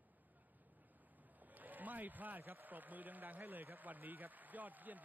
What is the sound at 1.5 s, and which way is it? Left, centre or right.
A man's voice, right.